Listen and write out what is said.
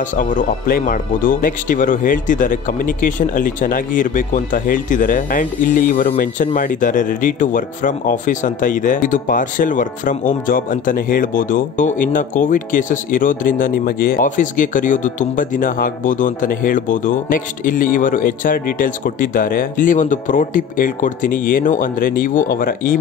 ಅವರು ಅಪ್ಲೈ ಮಾಡಬಹುದು. ನೆಕ್ಸ್ಟ್ ಇವರು ಹೇಳ್ತಿದ್ದಾರೆ, ಕಮ್ಯುನಿಕೇಶನ್ ಅಲ್ಲಿ ಚೆನ್ನಾಗಿ ಇರಬೇಕು ಅಂತ ಹೇಳ್ತಿದ್ದಾರೆ. ಅಂಡ್ ಇಲ್ಲಿ ಇವರು ಮೆನ್ಷನ್ ಮಾಡಿದ್ದಾರೆ, ready to work from office ಅಂತ ಇದೆ. ಇದು partial work from home job ಅಂತಾನೆ ಹೇಳ್ಬೋದು. ಸೊ ಇನ್ನ ಕೋವಿಡ್ ಕೇಸಸ್ ಇರೋದ್ರಿಂದ ನಿಮಗೆ ಆಫೀಸ್ಗೆ ಕರೆಯೋದು ತುಂಬಾ ದಿನ ಆಗ್ಬೋದು ಅಂತಾನೆ ಹೇಳ್ಬೋದು. ನೆಕ್ಸ್ಟ್ ಇಲ್ಲಿ ಇವರು HR details ಕೊಟ್ಟಿದ್ದಾರೆ. ಇಲ್ಲಿ ಒಂದು ಪ್ರೋ ಟಿಪ್ ಹೇಳ್ಕೊಡ್ತೀನಿ. ಏನು ಅಂದ್ರೆ, ನೀವು ಅವರ.